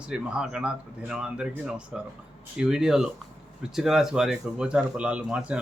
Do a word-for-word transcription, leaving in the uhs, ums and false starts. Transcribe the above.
శ్రీ మహాగణాధిపతి నమః. అందరికీ నమస్కారం. ఈ వీడియోలో వృశ్చిక రాశి వారి యొక్క గోచార ఫలాలు మార్చి.